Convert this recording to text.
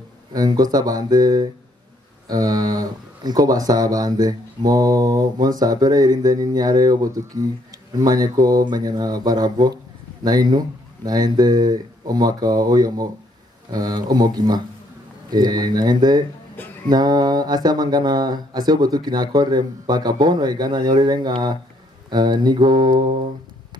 Ngosaba nde, nkobasaba nde monsabere erinde ninyare obotuki manye komenya na barabwo nainwe naende omwaka oyo omogima. Naende na ase amang'ana ase obotuki nakorire mpaka bono iga nanyorire ng'a nigo.